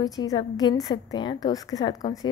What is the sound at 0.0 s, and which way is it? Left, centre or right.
A woman's voice, centre.